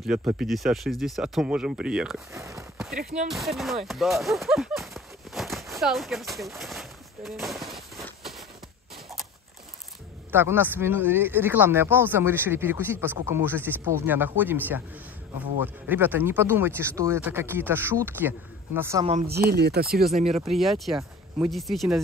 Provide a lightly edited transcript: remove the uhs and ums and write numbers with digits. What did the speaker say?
Лет по 50-60, то можем приехать. Тряхнем стариной. Да. Сталкерской стариной. Так, у нас рекламная пауза. Мы решили перекусить, поскольку мы уже здесь полдня находимся. Вот. Ребята, не подумайте, что это какие-то шутки. На самом деле это серьезное мероприятие. Мы действительно